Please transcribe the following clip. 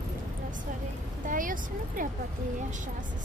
La soare. Dar Iosif nu prea poate așa să.